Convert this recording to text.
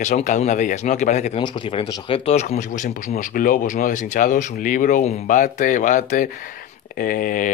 Son cada una de ellas, ¿no? Aquí parece que tenemos pues diferentes objetos, como si fuesen pues unos globos, ¿no? Deshinchados, un libro, un bate,